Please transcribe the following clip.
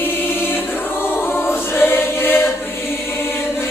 Друже.